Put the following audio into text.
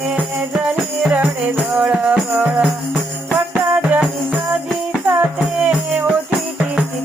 जनी रडे गळ गळ. भक्तजनी सजी सते होती तिची.